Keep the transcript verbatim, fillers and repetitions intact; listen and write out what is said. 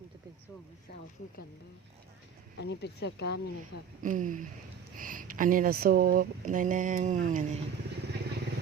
มันจะเป็นโซ่สาวคือกันเด้อ อันนี้เป็นเสื้อกล้ามอยู่นะคะ อืม อันนี้ละโซ่หน่อยนึงอันนี้